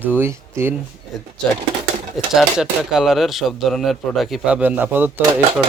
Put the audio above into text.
2, 3, 4, চারটা কালারের সব ধরনের প্রোডাক্টই পাবেন। আপাতত এই।